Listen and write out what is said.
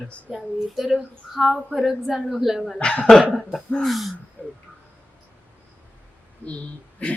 त्यावेळी. तर हा फरक जाणवला मला.